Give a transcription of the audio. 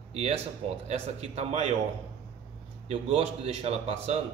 E essa ponta, essa aqui tá maior. Eu gosto de deixar ela passando.